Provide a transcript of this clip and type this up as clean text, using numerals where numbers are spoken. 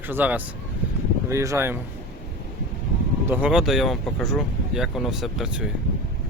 Що зараз виїжджаємо до городу, я вам покажу, як воно все працює.